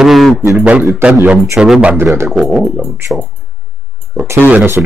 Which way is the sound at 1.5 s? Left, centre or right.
Centre.